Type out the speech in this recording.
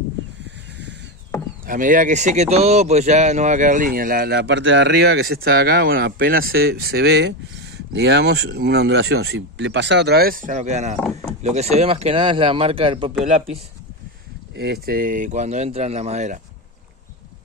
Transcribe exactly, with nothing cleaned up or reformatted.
A medida que seque todo, pues ya no va a quedar línea. La, la parte de arriba, que es esta de acá, bueno, apenas se, se ve, digamos, una ondulación. Si le pasara otra vez, ya no queda nada. Lo que se ve más que nada es la marca del propio lápiz, este, cuando entra en la madera.